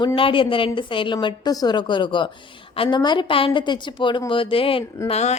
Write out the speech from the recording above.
முன்னாடி அந்த ரெண்டு சைடில் மட்டும் சுருக்கம் இருக்கும். அந்த மாதிரி பேண்ட்டை தைச்சி போடும்போது நான்